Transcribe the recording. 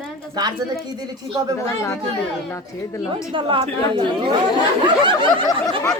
গার্জেনে কি দিলে ঠিক হবে মনে? লাঠি, লাঠি, এই যে লাঠি।